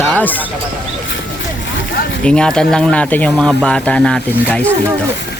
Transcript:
Taas. Ingatan lang natin yung mga bata natin guys dito.